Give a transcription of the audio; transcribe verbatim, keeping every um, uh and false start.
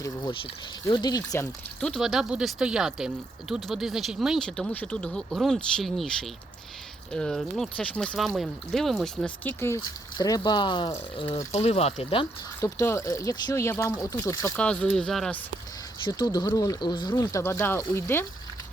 Горщик. І от дивіться, тут вода буде стояти. Тут води, значить, менше, тому що тут ґрунт щільніший. Е, ну, це ж ми з вами дивимось, наскільки треба е, поливати. Да? Тобто, е, якщо я вам отут от показую зараз, що тут ґрунт, з ґрунта вода уйде,